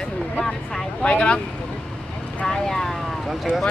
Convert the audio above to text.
Pay cái đó.